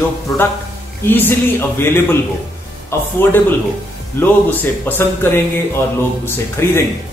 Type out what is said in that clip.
जो product easily available हो, affordable हो, लोग उसे पसंद करेंगे और लोग उसे खरीदेंगे।